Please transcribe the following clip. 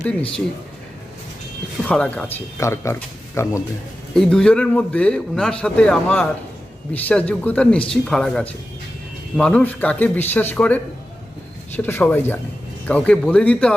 নিশ্চয়ই একটু ফারাক আছে। কার কার কার মধ্যে? এই দুজনের মধ্যে উনার সাথে আমার বিশ্বাসযোগ্যতার নিশ্চয়ই ফারাক আছে। মানুষ কাকে বিশ্বাস করেন সেটা সবাই জানে, কাউকে বলে দিতে।